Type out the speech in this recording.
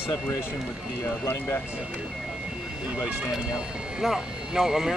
Separation with the running backs? Anybody standing out? No. Amir.